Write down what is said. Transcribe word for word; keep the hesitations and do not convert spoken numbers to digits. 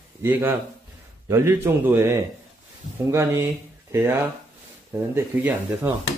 얘가 열릴 정도의 공간이 돼야 되는데 그게 안 돼서.